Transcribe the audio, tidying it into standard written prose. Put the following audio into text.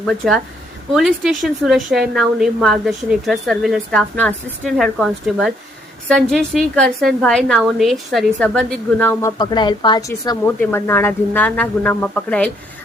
બજાર police station, Surat શહેરનાઓને માર્ગદર્શન હેઠળ સર્વેલન્સ સ્ટાફના assistant head constable Sanjaysinh Karsanbhai નાઓને શરીર સંબંધિત ગુનાઓમાં પકડાયેલ પાંચ ઇસમો તેમજ નાણાં ધીરનારના ગુનામાં પકડાયેલ.